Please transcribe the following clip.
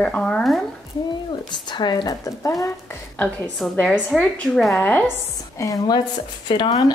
Arm. Okay, let's tie it at the back. Okay, so there's her dress. And let's fit on